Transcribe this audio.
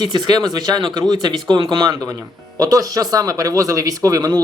Всі ці схеми, звичайно, керуються військовим командуванням. Отож, що саме перевозили військові минулого